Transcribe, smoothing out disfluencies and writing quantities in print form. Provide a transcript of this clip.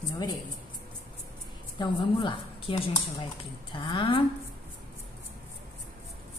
Adorei. Então, vamos lá. Aqui a gente vai pintar.